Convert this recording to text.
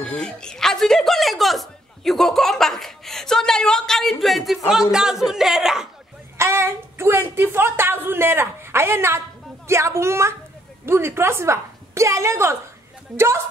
As you dey go Lagos, you go come back. So now you wan carry 24,000 naira. 24,000 naira. Aye na pia Bumuma, buli Cross River, pia Lagos. Just.